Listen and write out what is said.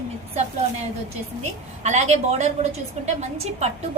Mix-up లో అనేది వచ్చేసింది. అలాగే బోర్డర్ కూడా చూసుకుంటే మంచి పట్టు.